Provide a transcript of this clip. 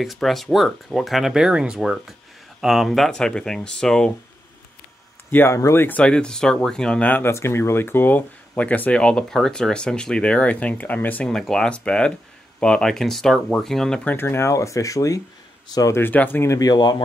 AliExpress work? What kind of bearings work? That type of thing. So yeah, I'm really excited to start working on that. That's going to be really cool. Like I say, all the parts are essentially there. I think I'm missing the glass bed, but I can start working on the printer now officially. So there's definitely going to be a lot more.